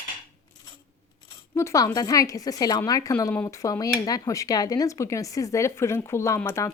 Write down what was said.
Mutfağımdan herkese selamlar. Kanalıma, mutfağıma yeniden hoş geldiniz. Bugün sizlere fırın kullanmadan